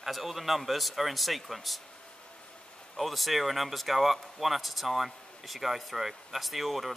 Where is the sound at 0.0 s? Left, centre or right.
Centre.